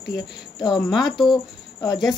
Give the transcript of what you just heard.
है। तो माँ तो जैसे।